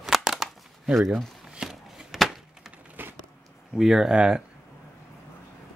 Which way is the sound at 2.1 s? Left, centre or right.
Centre.